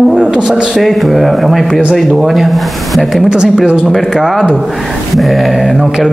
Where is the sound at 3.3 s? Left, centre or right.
Right.